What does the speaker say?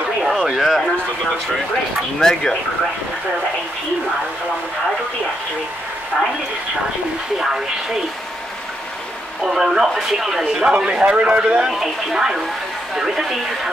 Oh yeah. Just under the tree. Mega. It progresses a further 18 miles along the tidal Dee estuary, finally discharging into the Irish Sea. Although not particularly long, Lovely heron over there. 80 miles, the River Dee has